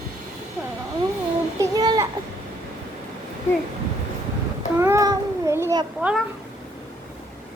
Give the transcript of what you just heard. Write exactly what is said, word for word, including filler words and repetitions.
முடியலை. ஆ, வெளியே போகலாம்.